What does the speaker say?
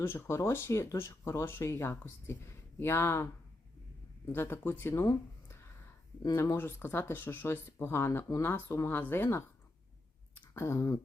Дуже хороші, дуже хорошої якості. Я за таку ціну не можу сказати, що щось погане. У нас у магазинах.